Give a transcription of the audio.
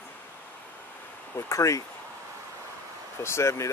With Crete for $70.